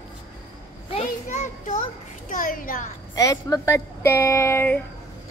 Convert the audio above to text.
There's a dog donut. It's my birthday.